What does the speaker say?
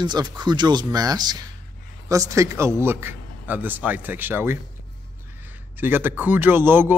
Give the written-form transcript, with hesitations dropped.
Of Kujoe's mask. Let's take a look at this iTech, shall we? So you got the Kujoe logo